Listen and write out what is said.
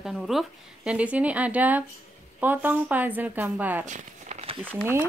Huruf, dan di sini ada potong puzzle gambar. Di sini.